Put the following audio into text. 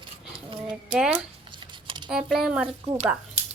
എന്നിട്ട് എയർപ്ലെയിൻ മറിക്കുക.